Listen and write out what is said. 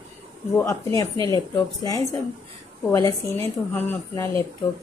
वो अपने अपने लैपटॉप्स लाएँ सब, वो वाला सीन है। तो हम अपना लैपटॉप।